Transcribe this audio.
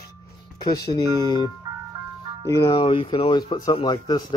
cushiony, you know, you can always put something like this